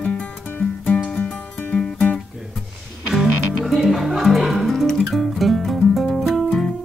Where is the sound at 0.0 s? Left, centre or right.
Left.